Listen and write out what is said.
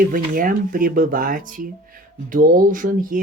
В нем пребывати должен.